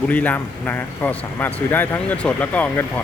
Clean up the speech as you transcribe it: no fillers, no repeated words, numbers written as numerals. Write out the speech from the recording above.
บุรีรัมย์นะฮะก็สามารถซื้อได้ทั้งเงินสดแล้วก็เงินผ่อน